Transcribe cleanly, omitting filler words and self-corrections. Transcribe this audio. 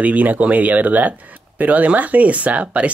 Divina Comedia, ¿verdad? Pero además de esa, parece